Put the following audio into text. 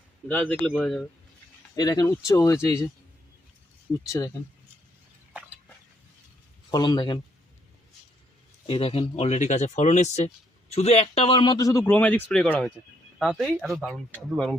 গাছ দেখলে বোঝা যাবে। এই দেখেন উচ্ছে হয়েছে, এই যে উচ্ছে দেখেন, ফলন দেখেন, এই দেখেন অলরেডি গাছে ফলন এসছে। শুধু একটা বার মতো শুধু grow magic spray করা হয়েছে, তাতেই এত দারুণ ফলন। এত দারুণ।